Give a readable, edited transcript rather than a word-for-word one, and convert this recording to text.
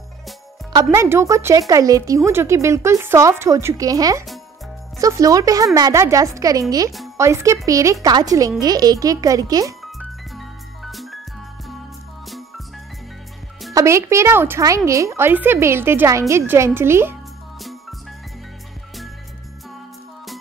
अब मैं डो को चेक कर लेती हूँ जो कि बिल्कुल सॉफ्ट हो चुके हैं। सो फ्लोर पे हम मैदा डस्ट करेंगे और इसके पेड़े काट लेंगे एक एक करके। अब एक पेड़ा उठाएंगे और इसे बेलते जाएंगे जेंटली।